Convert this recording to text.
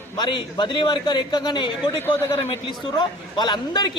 మరి బదిలీ వర్కర్ ఎక్కగానే ఎకోటికో దగ్గర మెట్లు ఇస్తుర్రో వాళ్ళందరికీ.